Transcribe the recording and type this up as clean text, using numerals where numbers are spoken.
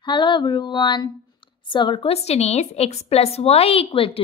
Hello everyone. So our question is x plus y equal to